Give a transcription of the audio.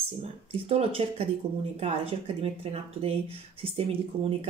Il Toro cerca di comunicare, cerca di mettere in atto dei sistemi di comunicazione.